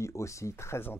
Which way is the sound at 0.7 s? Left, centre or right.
Left.